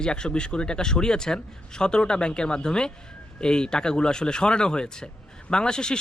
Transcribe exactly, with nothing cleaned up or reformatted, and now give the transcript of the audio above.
যে একশো বিশ কোটি টাকা সরিয়েছেন, সতেরোটা ব্যাংকের মাধ্যমে এই টাকাগুলো আসলে সরানো হয়েছে। বাংলাদেশের।